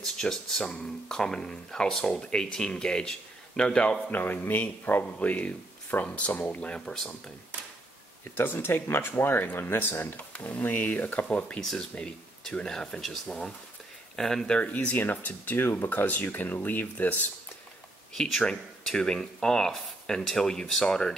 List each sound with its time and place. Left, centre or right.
0.0 s speech: centre; by 6.7 s left
6.7 s speech: centre
8.4 s speech: left
10.3 s speech: left
14.6 s speech: left
18.1 s speech: centre